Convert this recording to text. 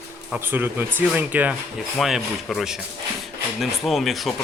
Абсолютно ціленьке, як має бути. Коротше. Одним словом, якщо